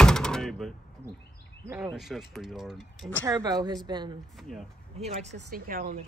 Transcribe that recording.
Okay, but ooh, that shuts pretty hard. And Turbo has been, Yeah. He likes to sneak out on the